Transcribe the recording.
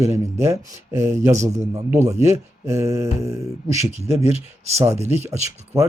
Döneminde yazıldığından dolayı bu şekilde bir sadelik, açıklık var.